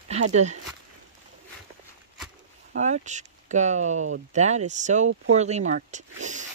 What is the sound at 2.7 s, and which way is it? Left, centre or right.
Speech, right.